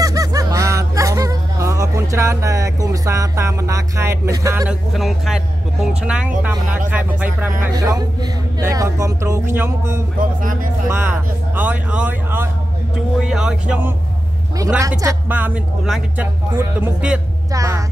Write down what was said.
បាទខ្ញុំអរគុណច្រើនដែលកូនភាសាតាមបណ្ដាខេត្តមិនថានៅក្នុងខេត្តកំពង់ឆ្នាំងតាមបណ្ដាខេត្ត25ខេត្តក្រុងដែលគាត់គ្រប់គ្រងខ្ញុំគឺបាទឲ្យជួយឲ្យខ្ញុំកម្លាំងទឹកចិត្តបាទមានកម្លាំងទឹកចិត្តគួតទៅមុខទៀត។ ចា។